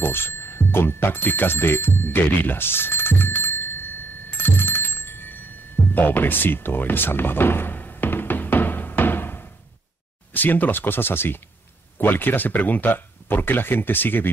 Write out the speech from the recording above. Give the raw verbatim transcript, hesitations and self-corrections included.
Con tácticas de guerilas. Pobrecito El Salvador. Siendo las cosas así, cualquiera se pregunta por qué la gente sigue viviendo.